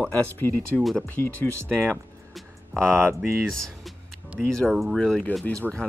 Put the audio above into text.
SPD2 with a P2 stamp. These are really good. These were kind